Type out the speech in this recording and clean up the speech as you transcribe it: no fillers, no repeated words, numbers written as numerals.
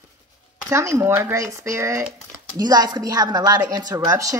Tell me more, Great Spirit. You guys could be having a lot of interruptions.